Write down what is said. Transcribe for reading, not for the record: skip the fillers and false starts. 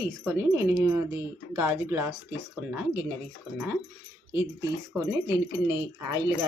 తీసుకొని నేను అది గాజు గ్లాస్ తీసుకున్నా, గిన్నె తీసుకున్నా. ఇది తీసుకొని దీనికి నెయ్యి ఆయిల్.